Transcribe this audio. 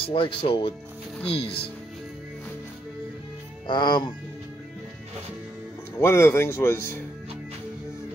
Like so with ease. One of the things was